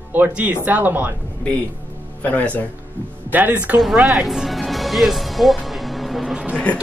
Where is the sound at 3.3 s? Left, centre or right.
Right.